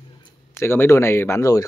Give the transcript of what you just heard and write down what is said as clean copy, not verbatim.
Sẽ có mấy đôi này bán rồi.